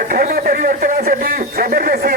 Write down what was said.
धर्म परिवर्तनासाठी जबरदस्ती.